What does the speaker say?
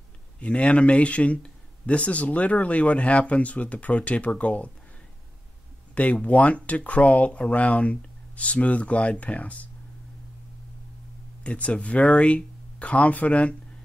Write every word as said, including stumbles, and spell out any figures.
In animation, this is literally what happens with the ProTaper Gold. They want to crawl around smooth glide paths. It's a very confident